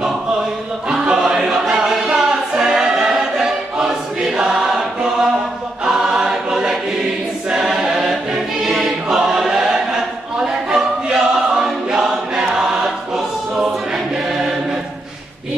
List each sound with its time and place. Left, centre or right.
0.8 s choir: centre